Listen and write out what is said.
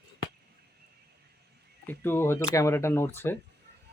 একটু হয়তো ক্যামেরাটা নড়ছে।